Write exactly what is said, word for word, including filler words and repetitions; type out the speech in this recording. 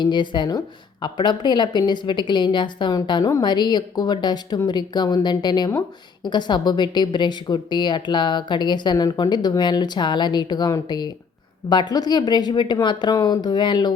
చేశాను. అప్పుడప్పుడు ఇలా పిన్నిస్ పెట్టి క్లీన్ చేస్తూ ఉంటాను. మరీ ఎక్కువ డస్ట్ మురిగ్గా ఉందంటేనేమో ఇంకా సబ్బు పెట్టి బ్రష్ కొట్టి అట్లా కడిగేసాను అనుకోండి, దువ్వెనలు చాలా నీట్గా ఉంటాయి. బట్టలు ఉతికే బ్రష్ పెట్టి మాత్రం దువ్వెనలు.